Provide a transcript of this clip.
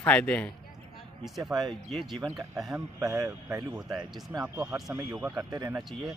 फायदे हैं? इससे ये जीवन का अहम पहलू होता है जिसमें आपको हर समय योगा करते रहना चाहिए।